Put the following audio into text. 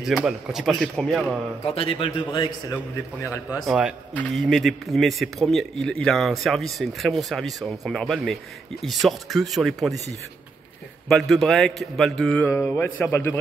Deuxième balle. Quand il passe les premières. Quand t'as des balles de break, c'est là où les premières elles passent. Ouais, il met ses premiers. Il a un service, un très bon service en première balle, mais ils sortent que sur les points décisifs. Balle de break, balle de. Ouais, c'est ça, balle de break.